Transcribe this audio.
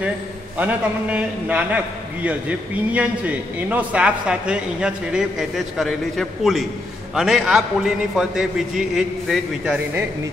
અને તમને નાના ગિયર જે પિનિયન છે એનો શાફ્ટ સાથે અહીંયા છેડે એટેચ કરેલી છે પુલી, અને આ પુલીની ફરતે બીજી એક થ્રેડ વિચારીને.